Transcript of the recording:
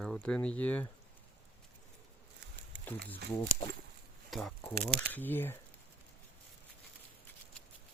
Один є. Тут збоку також є.